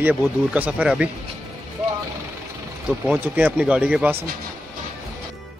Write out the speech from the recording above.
ये बहुत दूर का सफ़र है अभी। तो पहुंच चुके हैं अपनी गाड़ी के पास हम।